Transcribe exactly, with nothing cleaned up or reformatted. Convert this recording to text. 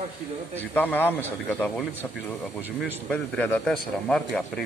Ζητάμε άμεσα την καταβολή της αποζημίωσης του πεντακόσια τριάντα τέσσερα Μάρτιο-Απρίλιο.